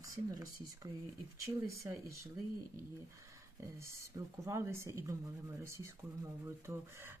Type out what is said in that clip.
Всі на російською і вчилися, і жили, і спілкувалися, і думали ми російською мовою. То